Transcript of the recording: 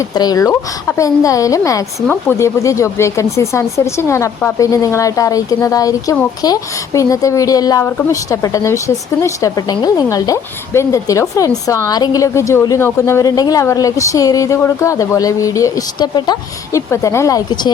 ഇത്രയേ ഉള്ളൂ. അപ്പോൾ എന്തായാലും മാക്സിമം പുതിയ പുതിയ ജോബ് വേക്കൻസീസ് അനുസരിച്ച് ഞാൻ അപ്പം പിന്നെ നിങ്ങളായിട്ട് അറിയിക്കുന്നതായിരിക്കും. ഓക്കെ, അപ്പോൾ ഇന്നത്തെ വീഡിയോ എല്ലാവർക്കും ഇഷ്ടപ്പെട്ടെന്ന് വിശ്വസിക്കുന്നു. ഇഷ്ടപ്പെട്ടെങ്കിൽ നിങ്ങളുടെ ബന്ധത്തിലോ ഫ്രണ്ട്സോ ആരെങ്കിലുമൊക്കെ ജോലി നോക്കുന്നവരുണ്ടെങ്കിൽ അവരിലേക്ക് ഷെയർ ചെയ്ത് കൊടുക്കുക. അതുപോലെ വീഡിയോ ഇഷ്ടപ്പെട്ട ഇപ്പോൾ തന്നെ ലൈക്ക് ചെയ്യാൻ.